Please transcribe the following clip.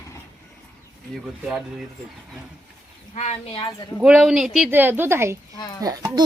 हा, मी आजार. गुळवणी ती दूध आहे. हा. दूध.